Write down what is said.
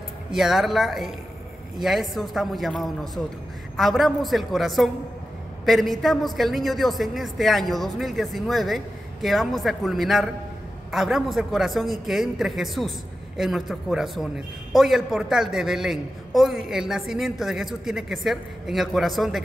Y a darla, y a eso estamos llamados nosotros. Abramos el corazón, permitamos que el Niño Dios en este año 2019 que vamos a culminar, abramos el corazón y que entre Jesús en nuestros corazones. Hoy el portal de Belén, hoy el nacimiento de Jesús tiene que ser en el corazón de